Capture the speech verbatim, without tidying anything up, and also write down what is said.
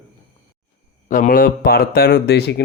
നമ്മൾ പറത്താൻ ഉദ്ദേശിക്കുന്ന.